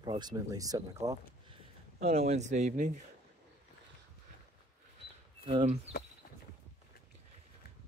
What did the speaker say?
Approximately 7 o'clock on a Wednesday evening.